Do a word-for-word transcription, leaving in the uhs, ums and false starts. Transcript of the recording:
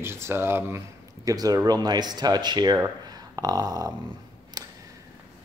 It's, um, gives it a real nice touch here. Um,